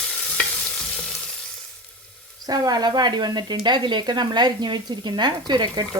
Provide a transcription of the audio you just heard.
സവാള വാടി വന്നിട്ടുണ്ട്. അതിലേക്ക് നമ്മൾ അരിഞ്ഞു വെച്ചിരിക്കുന്ന ചുരക്ക ഇട്ട്.